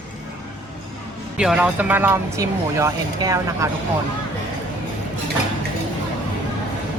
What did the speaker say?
เดี๋ยวเราจะมาลองชิมหมูยอเอ็นแก้วนะคะทุกคน